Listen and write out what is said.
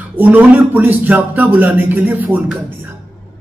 उन्होंने पुलिस जाब्ता बुलाने के लिए फोन कर दिया।